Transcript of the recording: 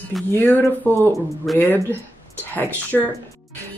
Beautiful ribbed texture.